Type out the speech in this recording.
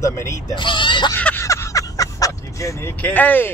them and eat them. Fuck, you can't. Hey.